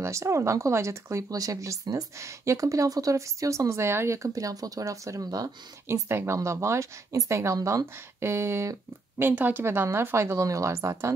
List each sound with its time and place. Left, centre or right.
0.0 s speech: right
5.9 s speech: right
9.2 s speech: right